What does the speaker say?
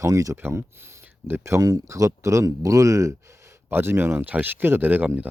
병이죠, 병. 근데 병 그것들은 물을 맞으면은 잘 씻겨져 내려갑니다.